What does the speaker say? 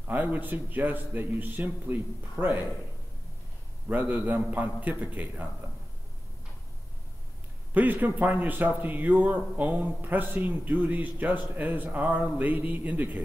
I would suggest that you simply pray rather than pontificate on them. Please confine yourself to your own pressing duties, just as Our Lady indicated.